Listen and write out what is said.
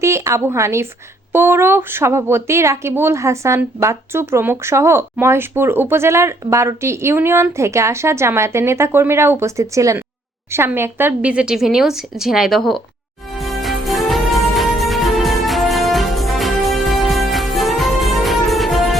আবু হানিফ, পৌর সভাপতি রাকিবুল হাসান বাচ্চু প্রমুখ সহ মহেশপুর উপজেলার 12টি ইউনিয়ন থেকে আসা জামায়াতের নেতাকর্মীরা উপস্থিত ছিলেন। Shammi Akter, BJTV news, Jhenaidah.